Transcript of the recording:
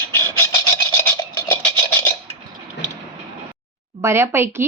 बऱ्यापैकी.